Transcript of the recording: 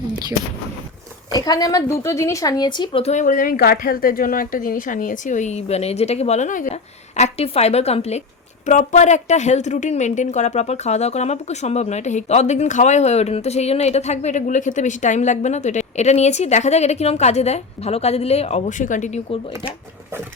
Thank you. এখানে আমার দুটো জিনিস আনিয়েছি। প্রথমে বলি, আমি গাট হেলথের জন্য একটা জিনিস আনিয়েছি, ওই মানে যেটাকে বলে না ওই যে active fibre complex. Proper একটা health routine maintain করা, প্রপার খাওয়া দাওয়া করা আমার পক্ষে সম্ভব নয়। এটা অর্ধেক দিন খাওয়াই হয়ে ওঠে না, তো সেই জন্য এটা থাকবে। এটা গুলে খেতে বেশি টাইম লাগবে না, তো এটা এটা নিয়েছি। দেখা যাক এটা কীরকম কাজে দেয়। ভালো কাজে দিলে অবশ্যই কন্টিনিউ করবো এটা।